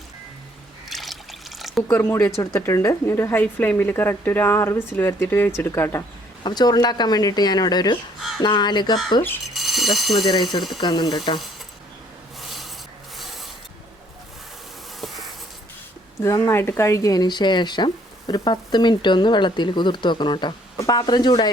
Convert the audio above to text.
Cooker മൂടി വെച്ച് കൊടുത്തിട്ടുണ്ട്. ഇനി ഒരു ഹൈ ഫ്ലെയിമിൽ കറക്റ്റ് ഒരു 6 വിസിൽ വരുത്തിയിട്ട് വേവിച്ചെടുക്കാം കേട്ടോ. അപ്പോൾ ചോറുണ്ടാക്കാൻ വേണ്ടിയിട്ട് ഞാനിവിടെ ഒരു 4 കപ്പ് ബസ്മതി റൈസ് എടുക്കുന്നുണ്ട് കേട്ടോ. ഇത് നന്നായിട്ട് കഴുകിയതിന് ശേഷം ഒരു 10 മിനിറ്റ് ഒന്ന് വെള്ളത്തിൽ കുതിർത്ത് വെക്കണം കേട്ടോ. അപ്പോൾ പാത്രം ചൂടായി.